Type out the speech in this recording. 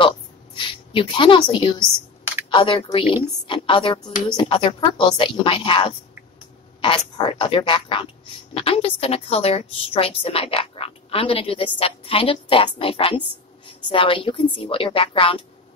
Both. You can also use other greens and other blues and other purples that you might have as part of your background. And I'm just going to color stripes in my background. I'm going to do this step kind of fast, my friends, so that way you can see what your background